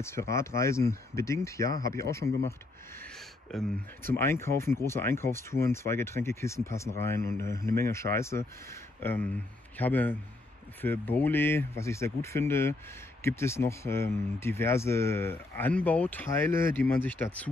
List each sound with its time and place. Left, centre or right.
0.0 s speech: centre
1.7 s speech: right
2.0 s speech: centre